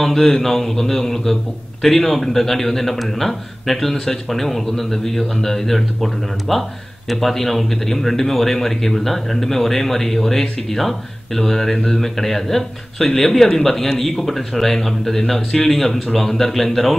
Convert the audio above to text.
வந்து நான் உங்களுக்கு தெரியணும் அப்படின்றக்காண்டி வந்து என்ன பண்ணிருக்கேன்னா நெட்லேருந்து சர்ச் பண்ணி உங்களுக்கு வந்து அந்த வீடியோ அந்த இதை எடுத்து போட்டிருக்கேன் நண்பா. இது பார்த்தீங்கன்னா உங்களுக்கு தெரியும், ரெண்டுமே ஒரே மாதிரி கேபிள் தான், ரெண்டுமே ஒரே மாதிரி ஒரே சிட்டி தான், இதில் வேறு எந்த இதுவுமே கிடையாது. ஸோ இதில் எப்படி அப்படின்னு பார்த்தீங்கன்னா இந்த ஈகோ பொட்டன்ஷியல் லைன் அப்படின்றது என்ன, சீல்டிங் அப்படின்னு சொல்லுவாங்க. இந்த இடத்துல இந்த ரவுண்ட்.